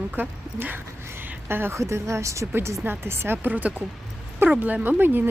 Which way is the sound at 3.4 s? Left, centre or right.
Right.